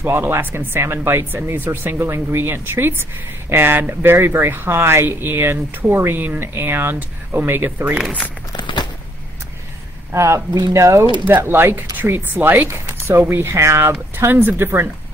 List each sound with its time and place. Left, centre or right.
0.0 s speech: right
10.1 s speech: right
11.2 s speech: right